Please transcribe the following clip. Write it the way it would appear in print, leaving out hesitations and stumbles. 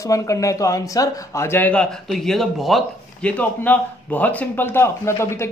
1 करना है तो आंसर आ जाएगा। तो ये तो अपना बहुत सिंपल था, अपना तो अभी तक।